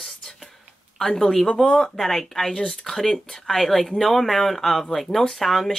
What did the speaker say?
Unbelievable that I just couldn't, I like no amount of like no sound machine.